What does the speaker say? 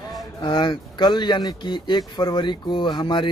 कल यानी कि 1 फरवरी को हमारे।